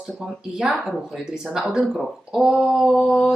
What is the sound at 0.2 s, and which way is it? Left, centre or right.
Speech, centre.